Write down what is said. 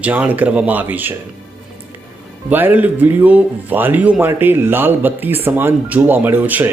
જાણ કરવામાં આવી છે. વાયરલ વિડીયો વાલીઓ માટે લાલ બત્તી સમાન જોવા મળ્યો છે.